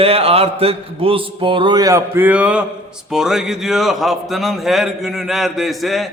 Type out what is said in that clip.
Artık bu sporu yapıyor. Spora gidiyor. Haftanın her günü neredeyse.